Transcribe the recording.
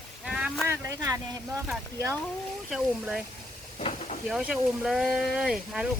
งามมากเลยค่ะเนี่ยเห็นบ่ค่ะเขียวชะอุ่มเลย เขียวชะอุ่มเลย มาลูก